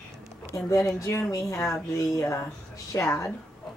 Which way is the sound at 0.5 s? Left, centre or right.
Left.